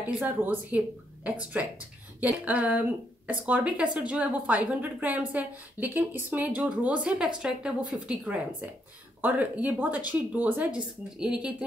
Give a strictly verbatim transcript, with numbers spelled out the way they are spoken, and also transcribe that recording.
Is a rose hip extract. यानी ascorbic acid जो है वो पाँच सौ ग्राम्स है, लेकिन इसमें जो रोज हिप एक्सट्रैक्ट है वो पचास ग्राम्स है और ये बहुत अच्छी डोज है, जिस यानी कि इतनी।